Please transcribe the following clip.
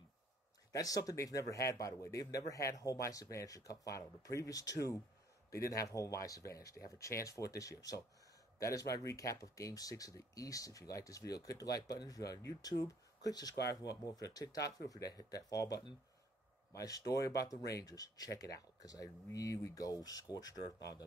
That's something they've never had, by the way. They've never had home ice advantage in the Cup final. The previous two, they didn't have home ice advantage. They have a chance for it this year. So that is my recap of Game 6 of the East. If you like this video, click the like button. If you're on YouTube, click subscribe. If you want more, if you're on TikTok, feel free to hit that follow button. My story about the Rangers, check it out, because I really go scorched earth on them.